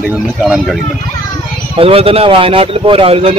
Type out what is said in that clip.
നിന്ന് കാണാൻ കഴിയുന്നുണ്ട്. അതുപോലെ തന്നെ വയനാട്ടിൽ ഇപ്പോൾ രാഹുൽ ഗാന്ധി.